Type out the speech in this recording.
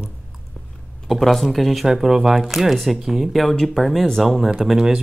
O próximo que a gente vai provar aqui, ó, esse aqui, é o de parmesão, né? Também no mesmo.